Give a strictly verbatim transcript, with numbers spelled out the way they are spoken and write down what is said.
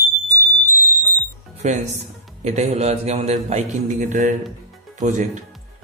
Friends, এটাই হলো আজকে আমাদের বাইক ইন্ডিকেটরের প্রজেক্ট।